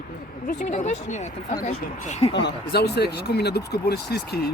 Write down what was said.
Wrzuci mi to ktoś? Nie, ten Okej. Załóż sobie jakiś komin na dupsko, bo on jest śliski.